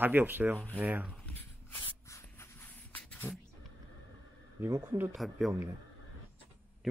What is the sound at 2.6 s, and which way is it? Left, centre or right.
Beatboxing, left.